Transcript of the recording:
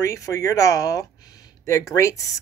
For your doll. They're great.